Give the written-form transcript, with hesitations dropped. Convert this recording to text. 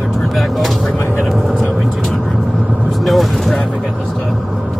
Turn back over, we might head up towards Highway 200. There's no other traffic at this time.